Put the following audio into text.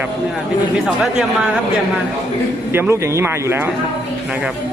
มีสองก็เตรียมมาครับเตรียมมา เตรียมลูกอย่างนี้มาอยู่แล้วนะครับ